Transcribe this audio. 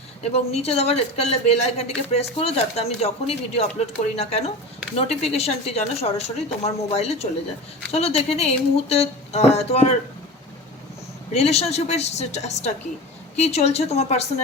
এবং নিচে দেওয়া red colour bell আইকনটিকে press করো, যাতে আমি যখনই ভিডিও আপলোড করি না কেন নোটিফিকেশানটি যেন সরাসরি তোমার মোবাইলে চলে যায়। চলো দেখে নিই এই মুহূর্তে তোমার রিলেশনশিপের স্ট্যাটাসটা কি, কি চলছে তোমার পার্সোনাল।